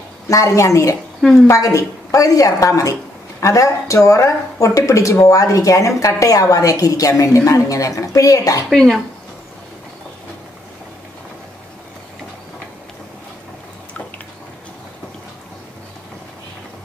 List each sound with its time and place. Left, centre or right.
0.3 s a woman's voice: left
1.2 s speech: centre
1.5 s a woman's voice: left
8.7 s speech: centre